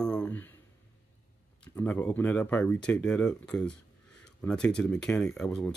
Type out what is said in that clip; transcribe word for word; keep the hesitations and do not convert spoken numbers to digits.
Um, I'm not gonna open that up. I'll probably retape that up because when I take it to the mechanic, I was gonna